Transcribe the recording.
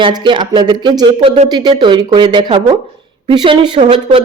আজকে আপনাদেরকে যে পদ্ধতিতে তৈরি করে দেখাবো ভীষণই সহজ।